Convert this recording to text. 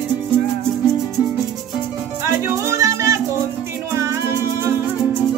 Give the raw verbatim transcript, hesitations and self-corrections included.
Ayúdame a continuar.